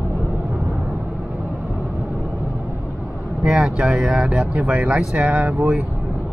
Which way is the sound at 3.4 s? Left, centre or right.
Centre.